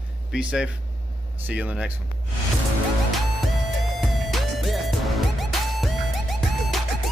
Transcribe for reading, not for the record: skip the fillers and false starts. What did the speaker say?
Be safe. See you in the next one.